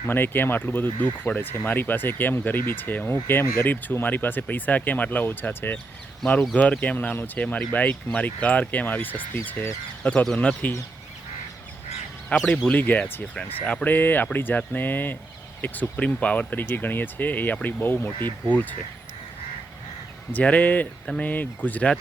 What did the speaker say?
મને કેમ આટલું બધું દુઃખ પડે છે? મારી પાસે કેમ ગરીબી છે? હું કેમ ગરીબ છું? મારી પાસે પૈસા કેમ આટલા ઓછા છે? મારું ઘર કેમ નાનું છે? મારી બાઇક, મારી કાર કેમ આવી સસ્તી છે અથવા તો નથી? આપણે ભૂલી ગયા છીએ ફ્રેન્ડ્સ. આપણે આપણી જાતને એક સુપ્રીમ પાવર તરીકે ગણીએ છીએ. એ આપણી બહુ મોટી ભૂલ છે. જ્યારે તમે ગુજરાત